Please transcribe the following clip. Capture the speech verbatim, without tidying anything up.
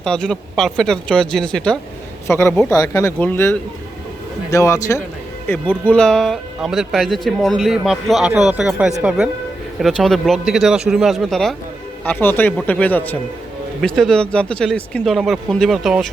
তার জন্য পারফেক্ট একটা চয়েস জিনিস এটা সকার বোর্ড। আর এখানে গোল্ডের দেওয়া আছে। এই বোর্ডগুলা আমাদের প্রাইস দিচ্ছি অনলি মাত্র আঠারো হাজার টাকা প্রাইস পাবেন। এটা হচ্ছে আমাদের ব্লগ দিকে যারা শোরুমে আসবেন তারা আঠারো হাজার টাকায় বোর্ডটা পেয়ে যাচ্ছেন। বিস্তারিত জানতে চাইলে স্ক্রিন দেওয়া নাম্বারে ফোন দেবেন অথবা আমার।